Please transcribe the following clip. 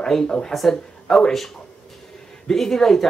عين أو حسد أو عشق. بإذن الله.